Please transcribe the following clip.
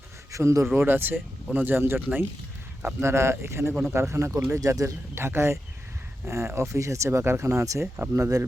সুন্দর রোড আছে, কোনো যানজট নাই। আপনারা এখানে কোনো কারখানা করলে, যাদের ঢাকায় অফিস আছে বা কারখানা আছে, আপনাদের।